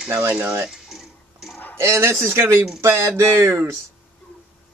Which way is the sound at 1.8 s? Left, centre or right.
Right.